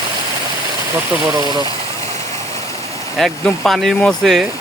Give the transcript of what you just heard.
কত বড় বড়, একদম পানির মধ্যে।